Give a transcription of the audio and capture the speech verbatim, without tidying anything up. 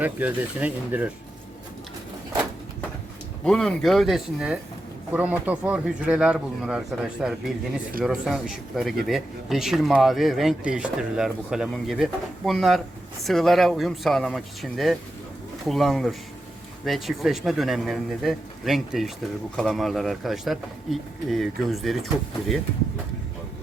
Gövdesine indirir. Bunun gövdesinde kromatofor hücreler bulunur arkadaşlar. Bildiğiniz floresan ışıkları gibi yeşil mavi renk değiştirirler bu kalemun gibi. Bunlar sığlara uyum sağlamak için de kullanılır. Ve çiftleşme dönemlerinde de renk değiştirir bu kalamarlar arkadaşlar. Gözleri çok iri.